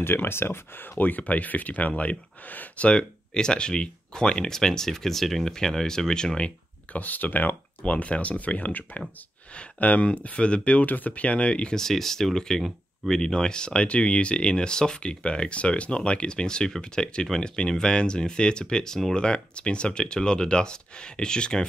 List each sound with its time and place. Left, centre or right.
0.0 s speech: left
2.9 s speech: centre
6.9 s speech: left
11.8 s speech: centre